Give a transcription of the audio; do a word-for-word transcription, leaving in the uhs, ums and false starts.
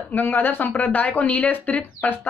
गंगाधर संप्रदाय को नीले स्थित।